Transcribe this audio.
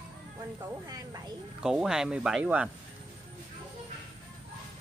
Hoành cũ 27. Cũ 27 hoành.